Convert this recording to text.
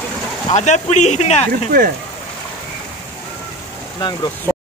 அது எப்படி என்ன? கிரிப்பு. இந்தாங்க ப்ரோ.